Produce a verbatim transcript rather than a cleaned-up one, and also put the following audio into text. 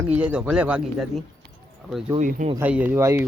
ભાગી જાય તો ભલે ભાગી જતી, આપણે જોઈ શું થાય. જો આવી.